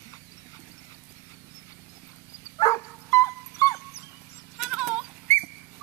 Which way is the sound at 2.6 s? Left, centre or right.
Left.